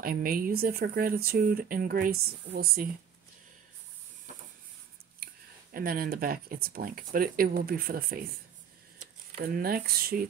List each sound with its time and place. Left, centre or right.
0.0 s speech: right
5.2 s speech: right
9.4 s speech: right